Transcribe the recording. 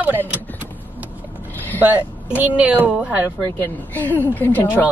What I mean. But he knew how to freaking control.